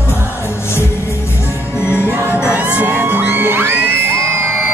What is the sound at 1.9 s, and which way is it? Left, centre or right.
Music, right.